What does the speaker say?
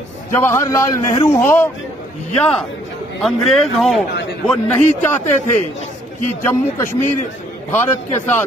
जवाहरलाल नेहरू हो या अंग्रेज हो, वो नहीं चाहते थे कि जम्मू कश्मीर भारत के साथ।